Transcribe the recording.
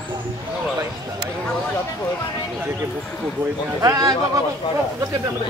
Go, go, go, go, go.